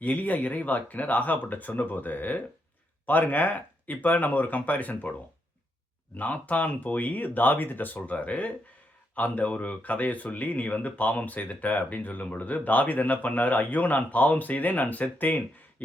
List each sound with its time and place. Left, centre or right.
0.0 s speech: left
6.1 s speech: left